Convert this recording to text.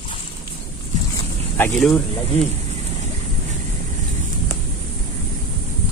Lagi lur, lagi.